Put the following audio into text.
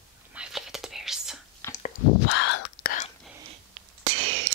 My fluffy teddy bears, and welcome to